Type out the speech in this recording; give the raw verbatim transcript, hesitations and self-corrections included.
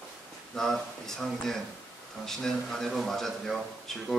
나 이상희는 당신을 아내로 맞아들여 즐거울.